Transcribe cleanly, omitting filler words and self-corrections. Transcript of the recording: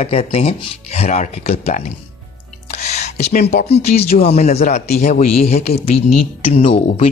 कहते हैं? Hierarchical planning. इसमें इंपॉर्टेंट चीज़ जो हमें नज़र आती है वो ये है कि we need to know.